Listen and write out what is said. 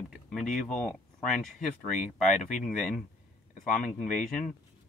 Medieval French history by defeating the Islamic invasion.